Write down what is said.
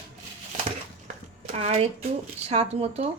আর একটু স্বাদ মতো।